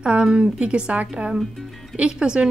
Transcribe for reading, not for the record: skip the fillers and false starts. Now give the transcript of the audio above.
Wie gesagt, ich persönlich